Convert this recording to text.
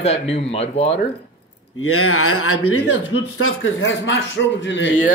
That new mud water? Yeah, I believe that's good stuff because it has mushrooms in it.